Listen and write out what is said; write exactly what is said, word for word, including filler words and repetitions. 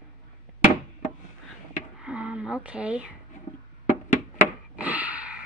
Um, okay.